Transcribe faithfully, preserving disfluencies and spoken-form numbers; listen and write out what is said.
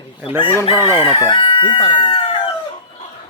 এলে ওজন করা যাবো না তো। ডিম পাড়া নেই।